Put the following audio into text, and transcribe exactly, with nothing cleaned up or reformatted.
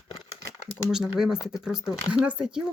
яку можна вимастити просто на все тіло.